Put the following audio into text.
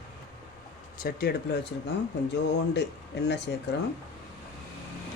சட்டி அடுப்பில் வச்சுருக்கோம். கொஞ்சோண்டு எண்ணெய் சேர்க்குறோம்.